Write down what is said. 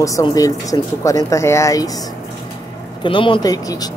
Promoção dele tá sendo por R$ 40. Eu não montei kit.